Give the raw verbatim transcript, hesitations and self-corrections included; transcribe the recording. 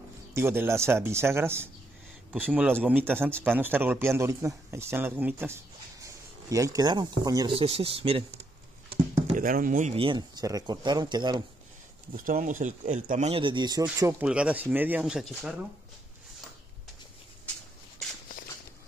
Digo, de las uh, bisagras. Pusimos las gomitas antes para no estar golpeando ahorita. Ahí están las gomitas. Y ahí quedaron, compañeros. Esos, miren. Quedaron muy bien. Se recortaron, quedaron. Buscábamos el, el tamaño de dieciocho pulgadas y media. Vamos a checarlo.